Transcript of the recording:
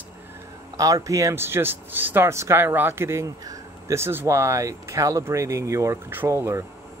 RPMs just start skyrocketing. This is why calibrating your controller.